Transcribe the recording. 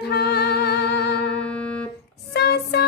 धा सा सा।